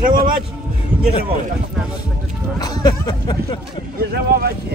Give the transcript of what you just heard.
Żałować? Nie żałować. Nie żałować.